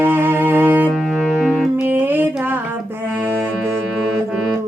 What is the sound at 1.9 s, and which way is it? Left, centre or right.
Music, right.